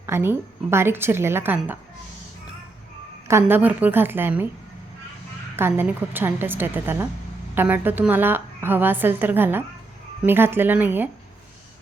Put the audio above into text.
आणि बारीक चिरलेला कांदा. कांदा भरपूर घातला आहे मी, कांद्याने खूप छान टेस्ट येते त्याला. टमॅटो तुम्हाला हवा असेल तर घाला, मी घातलेला नाही आहे.